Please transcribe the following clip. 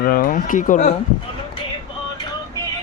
কি করব।